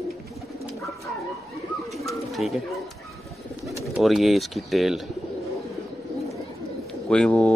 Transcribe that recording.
ठीक है। और ये इसकी टेल, कोई वो।